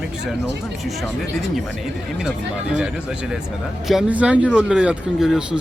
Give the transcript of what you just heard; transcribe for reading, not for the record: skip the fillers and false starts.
Üzerine olduğum için şu an bile dediğim gibi hani emin adımlarla ilerliyoruz, acele etmeden. Kendinizi hangi rollere yatkın görüyorsunuz?